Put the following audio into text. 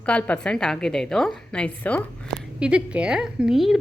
0.75% ಆಗಿದೆ ಇದು ನೈಸು. ಇದಕ್ಕೆ ನೀರು.